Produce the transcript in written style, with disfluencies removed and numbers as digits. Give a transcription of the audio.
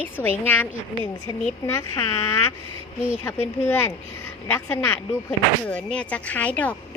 สวยงามอีกหนึ่งชนิดนะคะ นี่ค่ะเพื่อนๆ ลักษณะดูเผินๆเนี่ยจะคล้ายดอก